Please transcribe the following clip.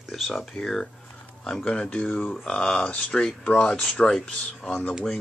This up here, I'm going to do straight broad stripes on the wing.